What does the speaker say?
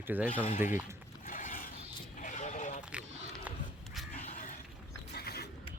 একটু যাই, চলুন দেখি।